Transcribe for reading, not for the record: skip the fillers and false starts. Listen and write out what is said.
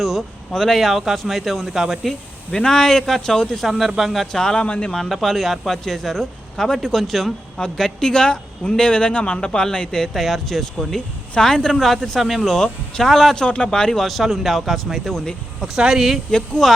మొదలయ్యే అవకాశం అయితే ఉంది. కాబట్టి వినాయక చవితి సందర్భంగా చాలామంది మండపాలు ఏర్పాటు చేశారు. కాబట్టి కొంచెం గట్టిగా ఉండే విధంగా మండపాలను అయితే తయారు చేసుకోండి. సాయంత్రం రాత్రి సమయంలో చాలా చోట్ల భారీ వర్షాలు ఉండే అవకాశం అయితే ఉంది. ఒకసారి ఎక్కువ.